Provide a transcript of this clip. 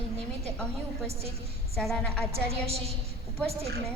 નિમિત્તે અહીં ઉપસ્થિત શાળાના આચાર્યશ્રી, ઉપસ્થિત.